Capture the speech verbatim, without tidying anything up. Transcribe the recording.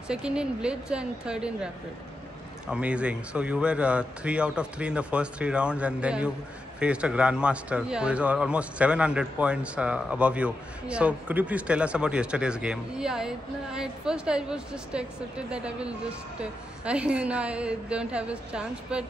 Second in Blitz and third in Rapid. Amazing. So you were uh, three out of three in the first three rounds, and then Yeah. you faced a grandmaster Yeah. who is al- almost seven hundred points uh, above you. Yeah. So could you please tell us about yesterday's game? Yeah, it, no, at first I was just accepted that I will just, uh, I, you know, I don't have a chance, but